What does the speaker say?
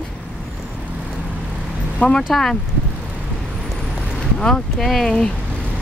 One more time. Okay.